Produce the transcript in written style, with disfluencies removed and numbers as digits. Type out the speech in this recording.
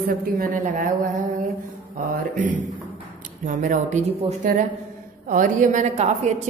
Safety मैंने लगाया हुआ है और वहाँ मेरा OTG poster है। और ये मैंने काफ़ी अच्छी।